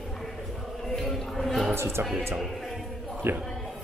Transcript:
佢開始執嘢走，啲人。